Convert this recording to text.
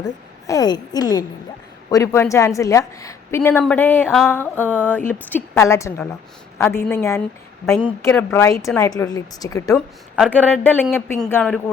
ഏയ് ഇല്ല ഇല്ല ഇല്ല, ഒരു പോയിന്റ് ചാൻസ് ഇല്ല. പിന്നെ നമ്മുടെ ആ ലിപ്സ്റ്റിക് പാലറ്റ് ഉണ്ടല്ലോ, അതിൽ നിന്ന് ഞാൻ ഭയങ്കര ബ്രൈറ്റൺ ആയിട്ടുള്ളൊരു ലിപ്സ്റ്റിക് ഇട്ടു. അവർക്ക് റെഡ് അല്ലെങ്കിൽ പിങ്കാണ് ഒരു.